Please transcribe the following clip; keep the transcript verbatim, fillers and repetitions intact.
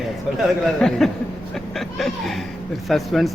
சொல்லாத. சஸ்பென்ஸ்.